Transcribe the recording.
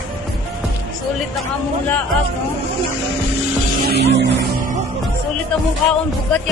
Sulit ang among laag, no? Sulit ang among kaon, bugat.